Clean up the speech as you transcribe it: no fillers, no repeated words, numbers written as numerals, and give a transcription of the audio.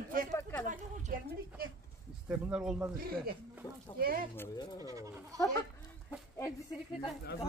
Gel bakalım. Gel minik gel. İşte bunlar olmaz işte. Gel. Gel. Elbiseyi feda.